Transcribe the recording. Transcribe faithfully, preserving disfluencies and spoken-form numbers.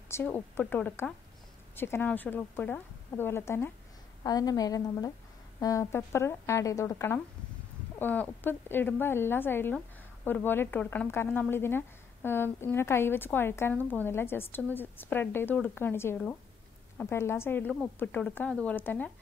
കുറച്ച് ഉപ്പിട്ട് കൊടുക്കുക. ചിക്കൻ ആവശ്യമുള്ള ഉപ്പിടുക. അതുപോലെ തന്നെ അതിന്റെ മേലെ നമ്മൾ പെപ്പർ ആഡ് ചെയ്ത് കൊടുക്കണം. ഉപ്പ് ഇടുമ്പോൾ എല്ലാ സൈഡിലും ഒരുപോലെ ഇട്ട് കൊടുക്കണം. കാരണം നമ്മളിതിനെ ഇങ്ങനെ കൈ വെച്ച് കുഴക്കാനൊന്നും പോകുന്നില്ല, ജസ്റ്റ് ഒന്ന് സ്പ്രെഡ് ചെയ്ത് കൊടുക്കുകയാണ് ചെയ്യുള്ളൂ. അപ്പോൾ എല്ലാ സൈഡിലും ഉപ്പിട്ട് കൊടുക്കുക. അതുപോലെ തന്നെ.